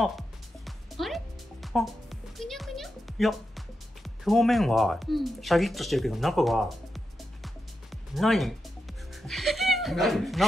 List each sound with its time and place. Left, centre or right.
0.7 s music: centre